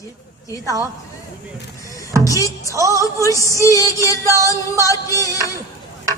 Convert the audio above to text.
기다. 기초불식이란 말이.